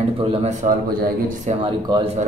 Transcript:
Problem है solve हो जाएगी, जिससे हमारी कॉल्स।